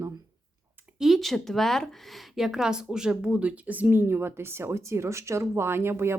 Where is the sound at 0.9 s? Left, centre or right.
Centre.